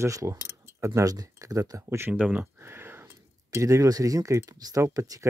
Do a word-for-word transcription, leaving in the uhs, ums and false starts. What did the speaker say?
Произошло однажды, когда-то, очень давно. Передавилась резинка и стал подтекать.